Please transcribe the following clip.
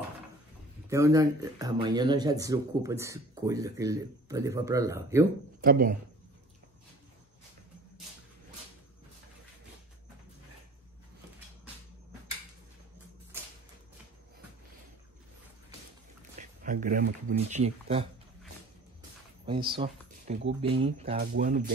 Então, amanhã nós já desocupa dessa coisa para levar para lá, viu? Tá bom. A grama que bonitinha que tá. Olha só, pegou bem, hein? Tá aguando bem.